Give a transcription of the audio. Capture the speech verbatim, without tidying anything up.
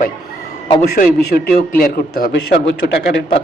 অবশ্যই এই বিষয়টিও ক্লিয়ার করতে হবে। সর্বোচ্চ টাকা রেট।